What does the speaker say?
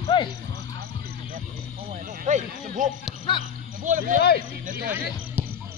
เฮ้ย เฮ้ย ชมพู่ ชมพู่ ชมพู่ เฮ้ย